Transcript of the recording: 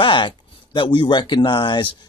Fact that we recognize